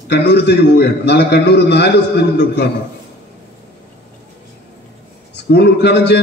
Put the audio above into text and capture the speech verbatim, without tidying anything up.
കണ്ണൂരത്തേക്ക് പോവുകയാണ്. നാളെ കണ്ണൂർ നാല് സ്കൂളിന്റെ ഉദ്ഘാടനം. സ്കൂൾ ഉദ്ഘാടനം ചെയ്യാൻ.